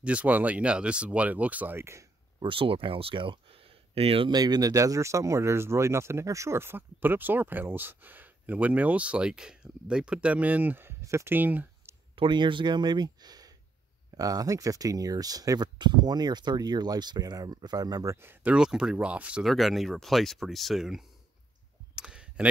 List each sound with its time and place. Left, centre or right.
0.0 s speech: centre
1.8 s speech: right
3.1 s speech: right
4.3 s speech: right
11.2 s speech: right
12.3 s speech: right
18.1 s speech: right
18.6 s speech: centre
19.4 s speech: centre
21.9 s clicking: centre